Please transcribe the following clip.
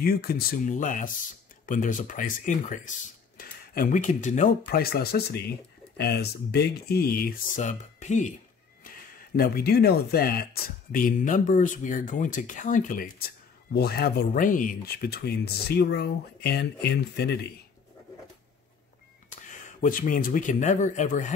You consume less when there's a price increase. And we can denote price elasticity as big E sub P. Now we do know that the numbers we are going to calculate will have a range between 0 and infinity, which means we can never ever